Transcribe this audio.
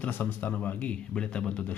ಸಂಸ್ಥಾನವಾಗಿ ಬೆಳೀತಾ ಬಂತು.